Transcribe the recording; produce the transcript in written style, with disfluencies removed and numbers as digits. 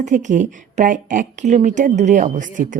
থেকে প্রায় 1 কিলোমিটার দূরে অবস্থিত।